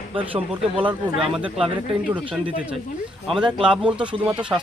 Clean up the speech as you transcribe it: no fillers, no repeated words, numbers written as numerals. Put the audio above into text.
সম্পর্কে বলার পূর্বে আমাদের ক্লাবের একটা ইন্ট্রোডাকশন দিতে চাই। আমাদের ক্লাব মূলত শুধুমাত্র স্বাস্থ্য।